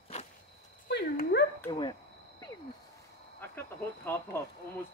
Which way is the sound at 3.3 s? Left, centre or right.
Centre.